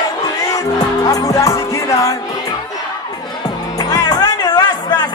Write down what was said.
I could have seen her. I run the Rasta.